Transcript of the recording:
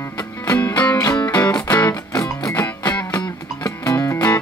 (no speech)